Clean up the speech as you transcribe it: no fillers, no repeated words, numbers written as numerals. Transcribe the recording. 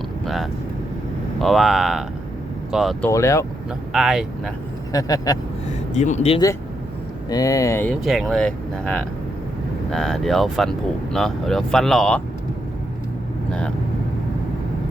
นะ เพราะว่า ก็โตแล้วเนาะอายนะ ยิ้มยิ้มสิ นี่ยิ้มแฉ่งเลยนะฮะ เดี๋ยวฟันผุเนาะเดี๋ยวฟันหลอ นะฮะ